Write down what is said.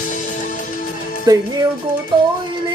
Tình yêu của tôi.